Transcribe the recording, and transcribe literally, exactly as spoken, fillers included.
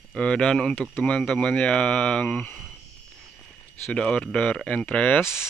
Dan untuk teman-teman yang sudah order entres.